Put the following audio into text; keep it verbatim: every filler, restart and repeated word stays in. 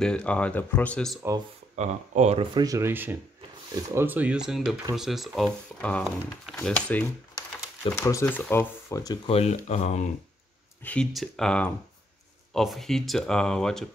The, uh, the process of uh, or refrigeration. It's also using the process of um, let's say the process of what you call um, heat uh, of heat uh, what you